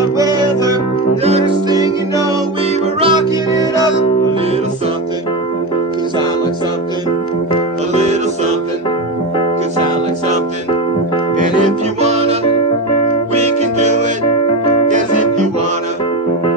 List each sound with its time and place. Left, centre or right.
0.2 s music: centre
12.0 s music: centre